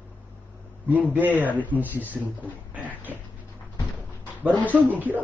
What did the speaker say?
Ñiŋ bee a be insistin kuŋ a ye a kele. Bari musoo ñiŋ kiila.